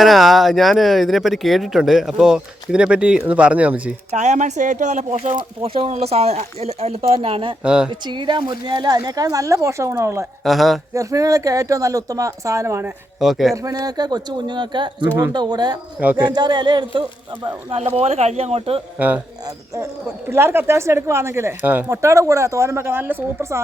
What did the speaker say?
ഞാൻ ഇതിനെപ്പറ്റി കേട്ടിട്ടുണ്ട്. അപ്പോൾ ഇതിനെപ്പറ്റി ഒന്ന് പറഞ്ഞു അമ്മച്ചി. ചായ മനസ്സ് ഏറ്റവും നല്ല പോഷകമുള്ള സാധനം ഇലത്തോരനാണ്. ഈ ചീര, മുരിങ്ങയില അതിനേക്കാൾ നല്ല പോഷകഗുണമുള്ള ഗർഭിണികൾക്ക് ഏറ്റവും നല്ല ഉത്തമ സാധനമാണ്. ഗർഭിണികൾക്ക്, കൊച്ചു കുഞ്ഞുങ്ങൾക്ക് ചോറിന്റെ കൂടെ ഇത് അഞ്ചാറ് ഇല എടുത്തു നല്ലപോലെ കഴുകി അങ്ങോട്ട് പിള്ളേർക്ക് അത്യാവശ്യം എടുക്കുവാണെങ്കിൽ മുട്ടയുടെ കൂടെ തോരൻ വെക്കാൻ നല്ല സൂപ്പർ.